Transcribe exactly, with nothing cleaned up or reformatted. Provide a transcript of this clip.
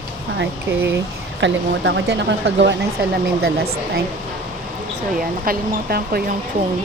Okay. Kalimutan ko. Diyan ako napagawa ng salamin the last time. So, yan. Nakalimutan ko yung phone.